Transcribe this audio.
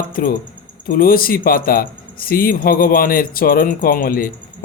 মাত্র তুলসী পাতা শ্রী ভগবানের চরণ কমলে।